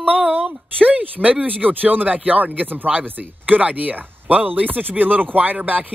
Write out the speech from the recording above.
Mom! Sheesh, maybe we should go chill in the backyard and get some privacy. Good idea. Well, at least it should be a little quieter back here.